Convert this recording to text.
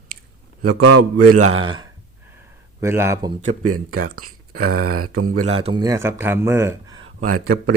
แล้วก็เวลาผมจะเปลี่ยนจากตรงเวลาตรงนี้ครับ timer อาจจะเป